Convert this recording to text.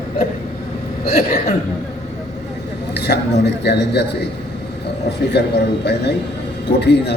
সামনে অনেক চ্যালেঞ্জ আছে, অস্বীকার করার উপায় নাই, কঠিন।